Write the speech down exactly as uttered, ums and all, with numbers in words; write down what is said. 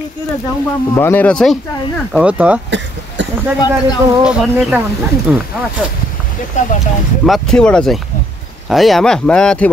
भनेर चाहिँ हो त यसरी गरेको हो भन्ने त हुन्छ नि। माथिबाट चाहिँ है आमा, माथि।